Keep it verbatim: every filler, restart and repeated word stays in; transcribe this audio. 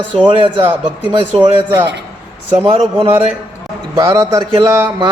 सोहळ्याचा, भक्तिमय सोहळ्याचा समारोप होणार आहे. बारा तारखेला.